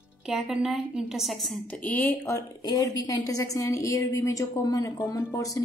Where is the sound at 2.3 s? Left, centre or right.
Left.